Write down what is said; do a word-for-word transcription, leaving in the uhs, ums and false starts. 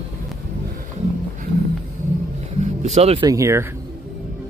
This other thing here.